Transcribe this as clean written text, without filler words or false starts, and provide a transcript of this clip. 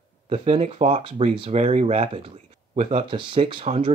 The fennec fox breathes very rapidly, with up to 600